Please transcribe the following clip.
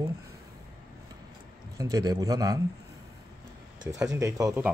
현재 내부 현황, 그 사진 데이터도.